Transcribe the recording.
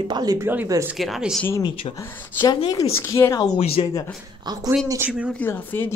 Palle Pioli per schierare Simic. Se Allegri schiera Huijsen a 15 minuti dalla fine di